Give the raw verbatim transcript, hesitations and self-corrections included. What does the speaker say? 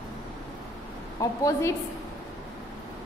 Opposites.